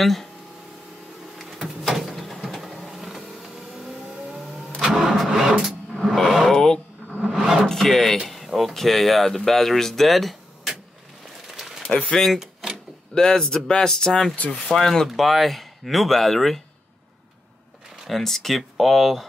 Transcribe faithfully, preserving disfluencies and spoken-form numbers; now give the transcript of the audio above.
Okay, okay, yeah, the battery is dead. I think that's the best time to finally buy new battery and skip all.